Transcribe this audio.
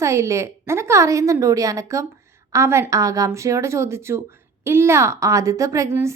ആയില്ലേ? നിനക്കറിയുന്നുണ്ടോടി അനക്കം? അവൻ ആകാംക്ഷയോടെ ചോദിച്ചു. ഇല്ല, ആദ്യത്തെ പ്രഗ്നൻസി.